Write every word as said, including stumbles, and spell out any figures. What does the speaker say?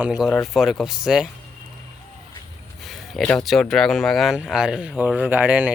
আমি করার পরে করছে। এটা হচ্ছে ওর ড্রাগন বাগান আর ওর গার্ডেন।